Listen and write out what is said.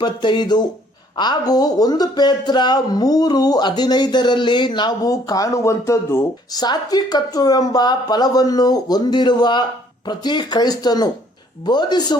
25 ಹಾಗೂ 1 ಪೇತ್ರ 3:15ರಲ್ಲಿ ನಾವು ಕಾಣುವಂಥದ್ದು, ಸಾತ್ವಿಕತ್ವವೆಂಬ ಫಲವನ್ನು ಹೊಂದಿರುವ ಪ್ರತಿ ಕ್ರೈಸ್ತನು ಬೋಧಿಸುವ.